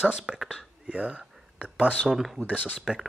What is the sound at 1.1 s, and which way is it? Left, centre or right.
Whispering, centre.